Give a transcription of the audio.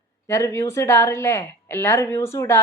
ഞാൻ റിവ്യൂസ് ഇടാറില്ലേ? എല്ലാ റിവ്യൂസും.